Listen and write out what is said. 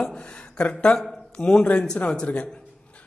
கரெக்டாக 3.5 இன்ச்சு நான் வச்சுருக்கேன்.